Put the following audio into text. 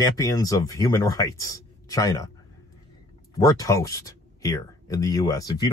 Champions of human rights, China. We're toast here in the U.S. If you